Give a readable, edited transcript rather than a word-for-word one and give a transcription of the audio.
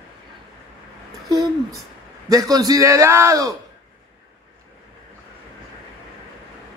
Desconsiderado.